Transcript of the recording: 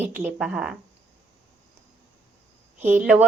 घेतले पहा. हे लवंग.